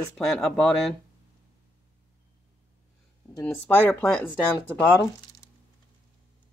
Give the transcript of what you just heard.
This plant I bought in. Then the spider plant is down at the bottom.